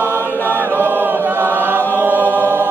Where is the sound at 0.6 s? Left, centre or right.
Right.